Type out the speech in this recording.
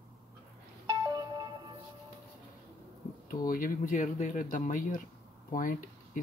तो ये भी मुझे एरर दे रहा है, the measure point.